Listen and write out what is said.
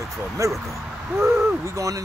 For a miracle. Woo! We going in.